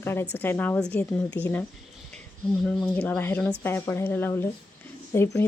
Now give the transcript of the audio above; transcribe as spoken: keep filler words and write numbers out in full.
काढायचं काय नावच घेत नव्हती हिनं, म्हणून मग हिला बाहेरूनच पाया पडायला लावलं. तरी पण.